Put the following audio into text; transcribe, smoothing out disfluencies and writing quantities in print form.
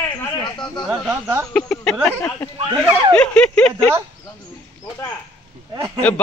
ধর ধর ধর ধর।